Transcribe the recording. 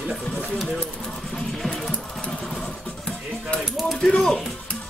La formación de ¡No, arquero!